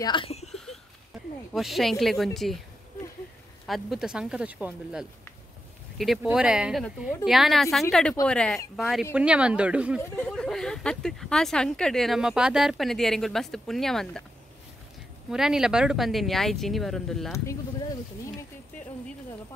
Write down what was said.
ವರ್ಷ ಎಂಕ್ಲೆ ಗೊಂಚಿ ಅದ್ಭುತ ಸಂಕ ತೊಚ್ಪೊಂದುಲ್ಲ ಇಡೀ ಪೋರೆ ಯಾನ ಸಂಕಡು ಪೋರೆ ಬಾರಿ ಪುಣ್ಯ ಮಂದೋಡು ಅತ್ ಆ ಸಂಕಡು ನಮ್ಮ ಪಾದಾರ್ಪಣೆ ದಿಯರಿಂಗುಲ್ ಮಸ್ತ್ ಪುಣ್ಯ ಮಂದ ಮುರಾನಿಲ ಬರಡು ಪಂದೇನಿ ಆಯ್ ಜಿನಿ ಬರೊಂದುಲ್ಲ.